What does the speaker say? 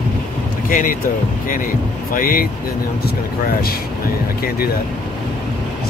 I can't eat though. Can't eat. If I eat, then I'm just going to crash. I can't do that.